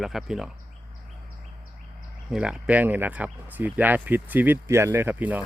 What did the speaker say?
แล้วครับพี่น้อง นี่แหละแป้งนี่แหละครับฉีดยาผิดชีวิตเปลี่ยนเลยครับพี่น้อง